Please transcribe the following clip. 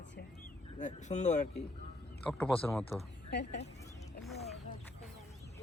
সুন্দর আর কি, অক্টোপাসের মতো।